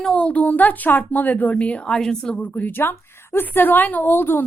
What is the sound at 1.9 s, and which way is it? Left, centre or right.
Speech, centre.